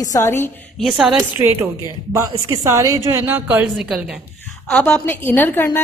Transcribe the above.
ये सारा स्ट्रेट हो गया है, इसके सारे जो है ना कर्ल्स निकल गए। अब आपने इनर करना है।